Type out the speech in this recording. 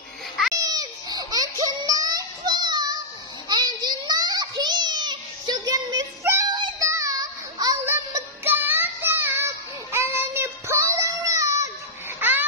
And cannot fall, and you're not here to get me through it all. All of my God, and then you pull the rug.